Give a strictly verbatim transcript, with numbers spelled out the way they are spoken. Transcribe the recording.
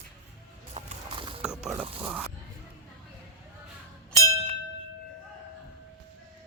ಕಾಪಾಡಪ್ಪ.